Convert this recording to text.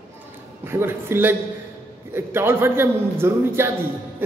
My God, I feel like एक towel फट गया, ज़रूरी क्या थी?